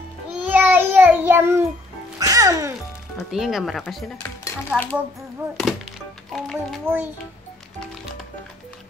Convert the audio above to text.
Iya. Rotinya gambar apa sih dah? Apa bu.